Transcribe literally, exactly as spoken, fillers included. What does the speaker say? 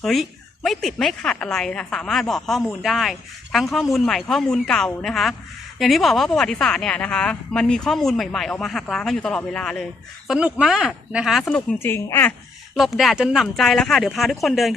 เฮ้ยไม่ติดไม่ขัดอะไรนะสามารถบอกข้อมูลได้ ทั้งข้อมูลใหม่ข้อมูลเก่านะคะ อย่างที่บอกว่าประวัติศาสตร์เนี่ยนะคะ มันมีข้อมูลใหม่ๆออกมาหักล้างกันอยู่ตลอดเวลาเลย สนุกมากนะคะ สนุกจริงๆอ่ะหลบแดดจนหนำใจแล้วค่ะ เดี๋ยวพาทุกคนเดิน